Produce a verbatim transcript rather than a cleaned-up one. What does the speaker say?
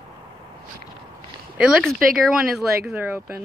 It looks bigger when his legs are open.